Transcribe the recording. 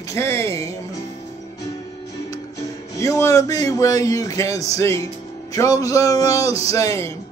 Came. You want to be where you can see. Troubles are all the same.